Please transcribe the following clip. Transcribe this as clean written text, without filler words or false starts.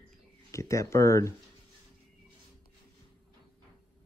Get that bird.